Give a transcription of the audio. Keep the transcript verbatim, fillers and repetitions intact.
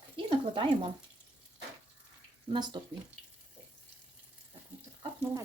І накладаємо наступні. Так, ну, так капнуло.